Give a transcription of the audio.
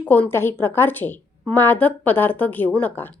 कोणत्याही प्रकारचे मादक पदार्थ घेऊ नका.